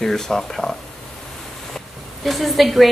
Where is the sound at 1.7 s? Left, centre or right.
Centre.